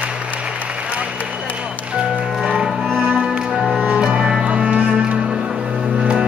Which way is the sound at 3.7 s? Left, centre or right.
Right.